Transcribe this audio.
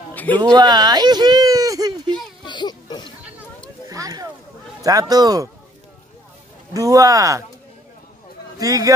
Dua. Satu. Dua. Tiga.